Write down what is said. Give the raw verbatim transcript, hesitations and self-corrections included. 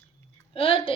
Öde.